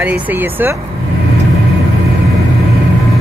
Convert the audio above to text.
Allez essayer ça.